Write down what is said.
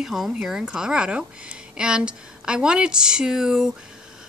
Home here in Colorado, and I wanted to